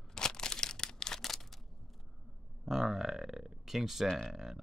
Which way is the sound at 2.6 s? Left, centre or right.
Centre.